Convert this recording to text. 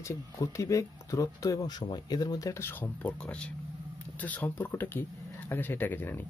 যে গতিবেগ, দূরত্ব এবং সময়, এদের মধ্যে একটা সম্পর্ক আছে। তো সম্পর্কটা কি, আগে সেটাকে জেনে নিই।